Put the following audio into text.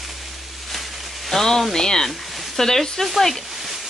Oh man. So there's just like